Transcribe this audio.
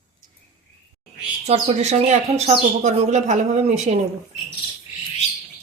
চটপটির সঙ্গে এখন সব উপকরণগুলো ভালোভাবে মিশিয়ে নেব।